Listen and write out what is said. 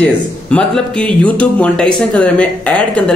मतलब कि YouTube monetization के अंदर में ऐड के अंदर।